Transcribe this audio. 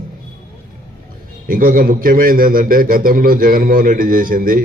ఇంకొక ముఖ్యమైనది ఏంటంటే గతంలో జగన్మోహన్ రెడ్డి చేసింది.